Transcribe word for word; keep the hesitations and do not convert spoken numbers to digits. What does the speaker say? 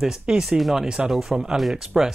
This E C ninety saddle from AliExpress.